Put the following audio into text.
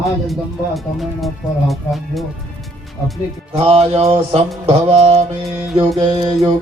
જગદંબા, તમે એના ઉપર હાથ રાખજો. આપણી સંભવામિ યુગે.